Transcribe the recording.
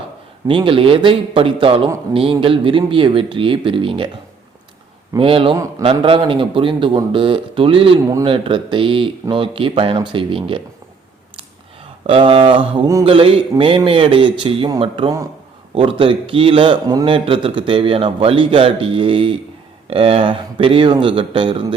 நீங்கள் எதை படித்தாலும் நீங்கள் விரும்பிய வெற்றியை பெறுவீங்க. மேலும் நன்றாக நீங்கள் புரிந்து கொண்டு தொழிலில் முன்னேற்றத்தை நோக்கி பயணம் செய்வீங்க. உங்களை மேன்மையடைய செய்யும் மற்றும் ஒருத்தர் கீழே முன்னேற்றத்திற்கு தேவையான வழிகாட்டியை பெரியவங்க கிட்ட இருந்து.